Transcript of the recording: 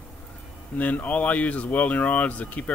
And then all I use is welding rods to keep